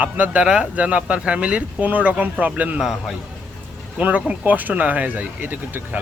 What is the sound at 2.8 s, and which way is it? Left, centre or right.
Speech, centre.